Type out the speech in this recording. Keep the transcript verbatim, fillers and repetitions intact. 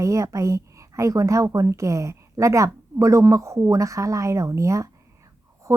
ไปให้คนเฒ่าคนแก่ ระดับบรมครูนะคะ ลายเหล่านี้